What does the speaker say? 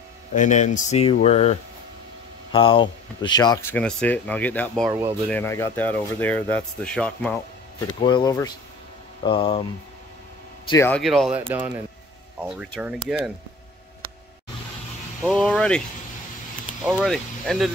And then see how the shock's gonna sit, and I'll get that bar welded in. I got that over there. That's the shock mount for the coilovers. So yeah, I'll get all that done and I'll return again. Alrighty, end of the